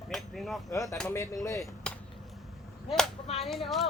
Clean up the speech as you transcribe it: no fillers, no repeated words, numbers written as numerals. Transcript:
เม็ดนึงเนาะเออแต่มาเม็ดนึงเลย เนี่ยประมาณนี้เนี่ยโอ้